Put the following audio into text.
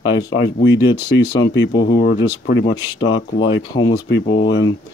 We did see some people who were just pretty much stuck, like homeless people and